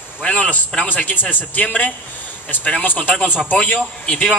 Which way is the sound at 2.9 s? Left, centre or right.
Left.